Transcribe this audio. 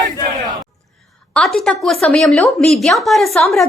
అతి తక్కువ సమయంలో మీ వ్యాపార సామ్రాజ్యం.